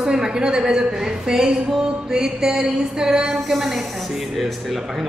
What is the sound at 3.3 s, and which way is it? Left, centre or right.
Speech, centre.